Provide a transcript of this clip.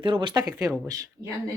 Ти робиш так, як ти робиш. Я не.